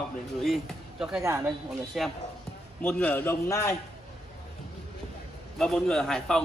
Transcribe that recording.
Để gửi đi cho khách hàng đây, mọi người xem. Một người ở Đồng Nai và một người ở Hải Phòng.